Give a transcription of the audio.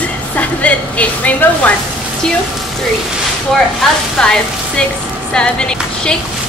7, 8. Rainbow. 1, 2, 3, 4, up, 5, 6, 7, 8. Shake.